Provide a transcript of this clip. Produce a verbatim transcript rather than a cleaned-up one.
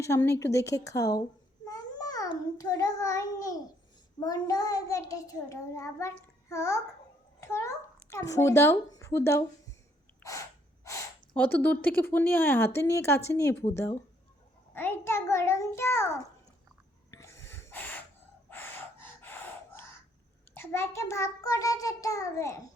সামনে একটু দেখে খাও। মাম্মা, ছোট হয়নি, বন্ধ হয়ে গেছে ছোট, আবার হোক ছোট। ফু দাও, ফু দাও। অত দূর থেকে ফু নিয়ে হয়, হাতে নিয়ে কাছে নিয়ে ফু দাও। এটা গরম তো, সবাইকে ভাগ করে দিতে হবে।